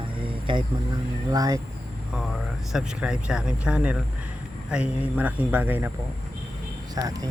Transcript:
Ay, kahit man lang like or subscribe sa aking channel ay malaking bagay na po sa aking.